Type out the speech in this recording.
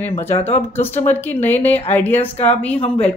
मज़ा आता है। अब कस्टमर की नए नए आइडियाज़ का भी हम welcome.